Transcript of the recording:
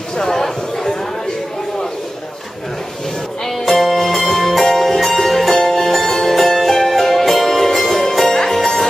Zo.